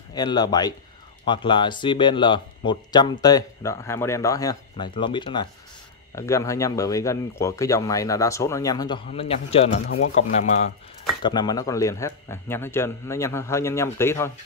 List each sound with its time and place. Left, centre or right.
0.1 s speech: centre